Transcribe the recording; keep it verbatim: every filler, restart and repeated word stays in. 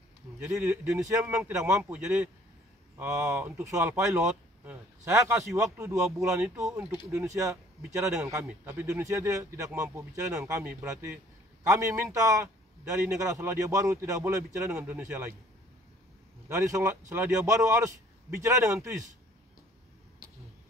Jadi Indonesia memang tidak mampu. Jadi uh, untuk soal pilot, uh, saya kasih waktu dua bulan itu untuk Indonesia bicara dengan kami. Tapi Indonesia dia tidak mampu bicara dengan kami. Berarti kami minta dari negara Selandia Baru tidak boleh bicara dengan Indonesia lagi. Dari Selandia Baru harus bicara dengan Twist.